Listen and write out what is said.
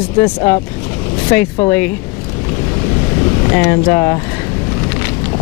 This up faithfully, and